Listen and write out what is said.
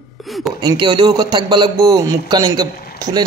NK হ'লেও সুখত থাকবা লাগব, মুখখন এনকে ফুলে।